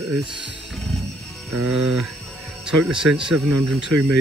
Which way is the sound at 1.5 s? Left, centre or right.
Right.